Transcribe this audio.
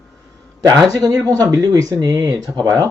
근데 아직은 일봉상 밀리고 있으니, 자, 봐봐요.